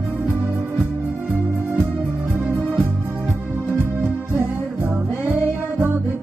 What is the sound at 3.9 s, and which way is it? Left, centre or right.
Music, right.